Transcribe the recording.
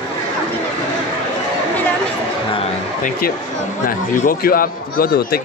Thank you. Nah, you go queue up, go to take.